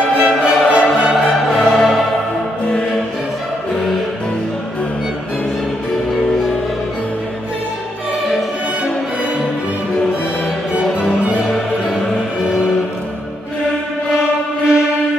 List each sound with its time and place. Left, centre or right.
0.2 s music: right
1.6 s music: centre